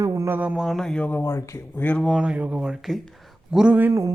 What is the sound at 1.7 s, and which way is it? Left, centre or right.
Speech, left.